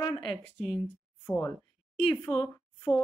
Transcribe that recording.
Exchange fall. If